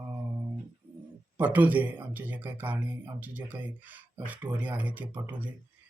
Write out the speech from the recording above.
पटू दे. आमचे जे काही कहाणी, आमची जे काही स्टोरी आहे ते पटू दे.